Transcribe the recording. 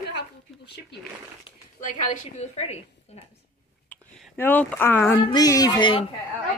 How people ship you. Like how they ship you with Freddy sometimes. Nope, I'm leaving. Okay.